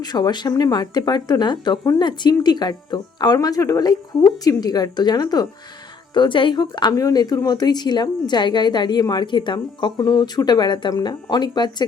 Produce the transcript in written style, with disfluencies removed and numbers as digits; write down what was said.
সবার সামনে মারতে পারতো না, তখন না চিমটি কাটতো। আমার মা ছোটোবেলায় খুব চিমটি কাটতো, জানো তো। তো যাই হোক, আমিও নেতুর মতোই ছিলাম, জায়গায় দাঁড়িয়ে মার খেতাম, কখনো ছুটে বেড়াতাম না। অনেক বাচ্চা।